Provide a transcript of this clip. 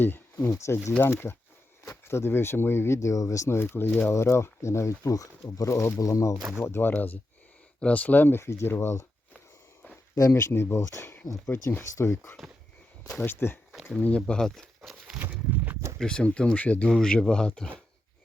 Ну, це ділянка. Хто дивився моє відео весною, коли я орав, я навіть плуг обламав два рази. Раз лемех відірвав, лемішний болт, а потім стойку. Бачите, каміння багато. При всьому тому, що я дуже багато.